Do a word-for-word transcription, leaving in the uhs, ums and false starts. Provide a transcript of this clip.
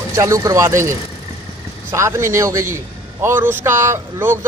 चालू करवा देंगे। सात महीने हो गए जी, और उसका लोग तो।